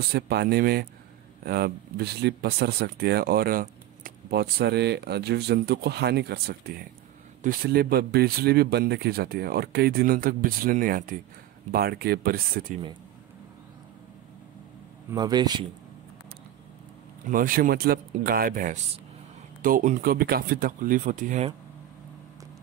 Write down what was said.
से पानी में बिजली पसर सकती है और बहुत सारे जीव जंतु को हानि कर सकती है। तो इसलिए बिजली भी बंद की जाती है और कई दिनों तक बिजली नहीं आती बाढ़ के परिस्थिति में। मवेशी, मवेशी मतलब गाय भैंस, तो उनको भी काफ़ी तकलीफ़ होती है।